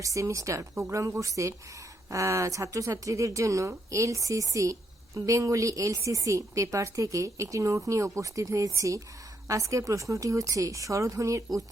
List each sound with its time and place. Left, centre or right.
0.0 s speech: right